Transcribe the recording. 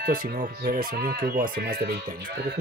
Si no fuera esa unión que hubo hace más de 20 años. Porque